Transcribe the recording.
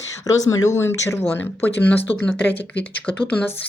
Розмальовуємо червоним. Потім наступна третя квіточка. Тут у нас